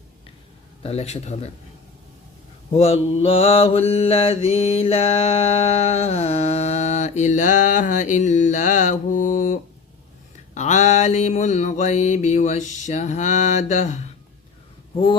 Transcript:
তাহলে একসাথে হবে। হুয়াল্লাহুল্লাযী লা ইলাহা ইল্লা হু আলিমুল গায়বি ওয়াশ শাহাদাহ।